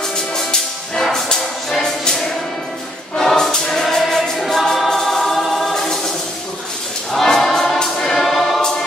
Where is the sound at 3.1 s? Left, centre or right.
Centre.